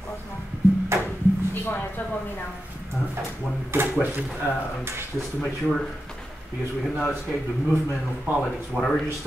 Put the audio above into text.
Cosas. Y con esto combinamos. One quick question, just to make sure, because we cannot escape the movement of politics. Whatever you